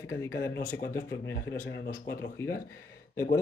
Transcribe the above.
Dedicada no sé cuántos, pero me imagino que serán unos 4 gigas, ¿de acuerdo?